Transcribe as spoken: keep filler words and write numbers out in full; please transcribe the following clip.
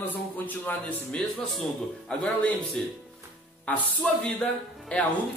Nós vamos continuar nesse mesmo assunto. Agora lembre-se, a sua vida é a única.